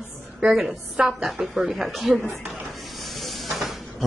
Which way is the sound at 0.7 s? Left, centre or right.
Centre.